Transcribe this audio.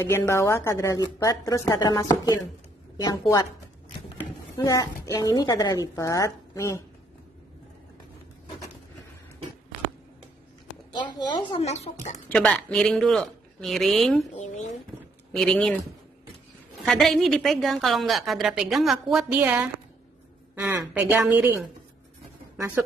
Bagian bawah Kadra lipat, terus Kadra masukin yang kuat. Enggak, yang ini Kadra lipat, nih. Yang ini sama suka. Coba miring dulu. Miring. Miring. Miringin. Kadra ini dipegang, kalau nggak Kadra pegang nggak kuat dia. Nah, pegang miring. Masuk.